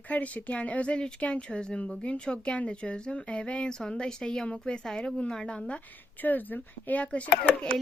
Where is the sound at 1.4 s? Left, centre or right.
Left.